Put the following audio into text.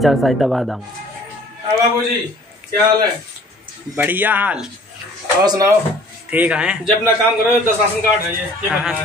आचार संहिता बाद आऊँ। हाँ बाबूजी, क्या हाल है? बढ़िया हाल। और सुनाओ। ठीक है। जब अपना काम करो, 10 राशन कार्ड है ये। हाँ।